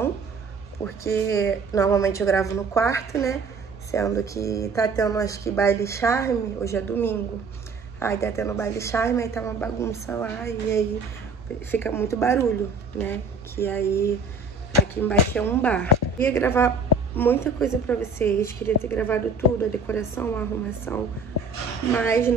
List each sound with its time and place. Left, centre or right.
1.0 s speech: centre